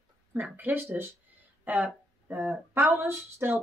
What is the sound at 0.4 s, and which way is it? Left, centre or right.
Speech, right.